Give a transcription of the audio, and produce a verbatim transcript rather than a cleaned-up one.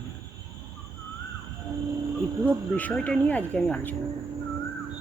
এই পুরো বিষয়টা নিয়ে আজকে আমি আলোচনা করব।